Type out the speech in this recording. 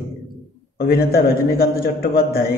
অভিনেতা রজনীকান্ত চট্টোপাধ্যায়।